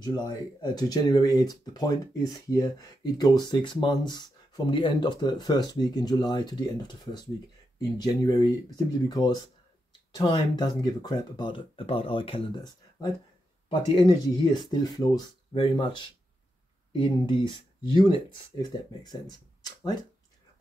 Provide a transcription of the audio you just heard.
January 8th. The point is here, it goes 6 months from the end of the first week in July to the end of the first week in January, simply because time doesn't give a crap about our calendars, right? But the energy here still flows very much in these units, if that makes sense, right?